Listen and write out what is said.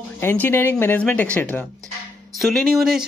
Engineering, management etcetera. Shoolini.